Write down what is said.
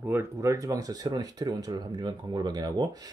우랄 지방에서 새로운 희토류 원소를 함유한 광물을 발견하고.